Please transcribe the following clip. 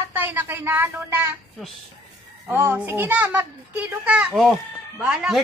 Atay na kay nano na. Sus. Oh, sige na, magkilo ka. Oh. Bahala.